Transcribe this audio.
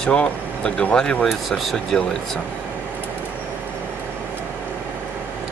Все договаривается, все делается.